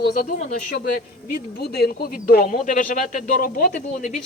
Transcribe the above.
Було задумано, щоб від будинку, від дому, де ви живете, до роботи було не більше.